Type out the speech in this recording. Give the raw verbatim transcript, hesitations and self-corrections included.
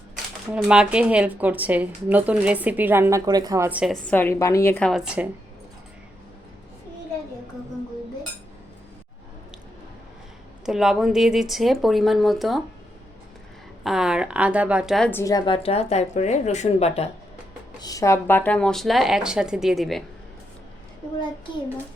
মাকে হেল্প করছে, নতুন রেসিপি রান্না করে খাওয়াচ্ছে, সরি বানিয়ে খাওয়াচ্ছে। তো লবণ দিয়ে দিচ্ছে পরিমাণ মতো, আর আদা বাটা, জিরা বাটা, তারপরে রসুন বাটা, সব বাটা মশলা একসাথে দিয়ে দিবে। এগুলা কি?